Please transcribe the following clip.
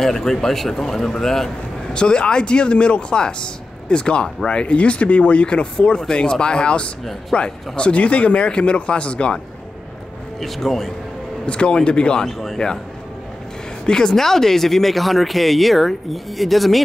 I had a great bicycle, I remember that. So the idea of the middle class is gone, right? It used to be where you can afford things, buy a house. Yeah, right. So do you think American middle class is gone? It's going. It's going to be gone. Yeah. Because nowadays, if you make 100K a year, it doesn't mean